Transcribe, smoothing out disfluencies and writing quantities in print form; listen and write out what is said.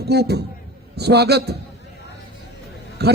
खूप स्वागत.